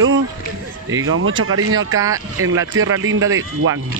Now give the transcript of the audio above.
Y con mucho cariño acá en la tierra linda de Huancayo.